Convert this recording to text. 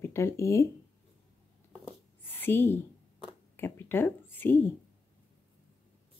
Capital A, C, capital C.